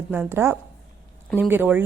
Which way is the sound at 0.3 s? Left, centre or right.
Right.